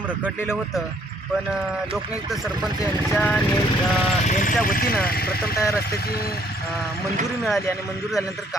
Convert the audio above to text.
रखडलेलं होतं, पण लोकनियुक्त सरपंच यांच्या वतीनं प्रथमतः या रस्त्याची मंजुरी मिळाली आणि मंजुरी झाल्यानंतर.